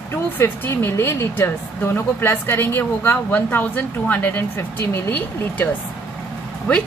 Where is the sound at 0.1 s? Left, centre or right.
Left.